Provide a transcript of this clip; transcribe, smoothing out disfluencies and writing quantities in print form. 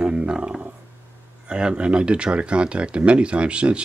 And I did try to contact him many times since.